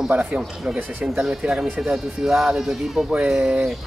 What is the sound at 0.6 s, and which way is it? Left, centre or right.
Speech, right.